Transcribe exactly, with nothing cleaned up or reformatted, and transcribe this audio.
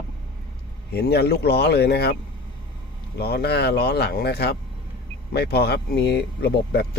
เห็นยันลูกล้อเลยนะครับ ล้อหน้าล้อหลังนะครับ ไม่พอครับมีระบบแบบ